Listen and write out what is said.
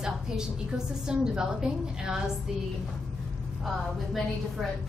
Application ecosystem developing as the with many different